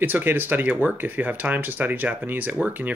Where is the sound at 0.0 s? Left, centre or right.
Right.